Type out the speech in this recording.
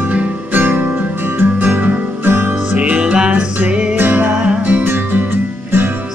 Selah, Selah.